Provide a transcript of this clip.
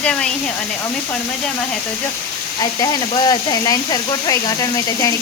મજામાં હે અને અમે પણ મજામાં હે. તો જો આજ તો હે ને બધા લાઈનસર ગોઠવાઈ ગયા. અટણમાં તો જાણી.